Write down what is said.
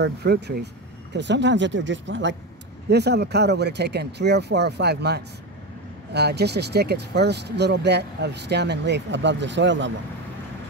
Fruit trees, because sometimes if they're just like this avocado would have taken 3 or 4 or 5 months just to stick its first little bit of stem and leaf above the soil level.